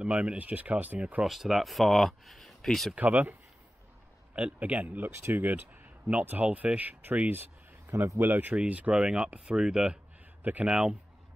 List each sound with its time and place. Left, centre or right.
0.0 s speech: centre
1.2 s speech: centre
2.9 s speech: right
4.4 s speech: right
8.5 s speech: right
10.4 s speech: right
10.7 s speech: centre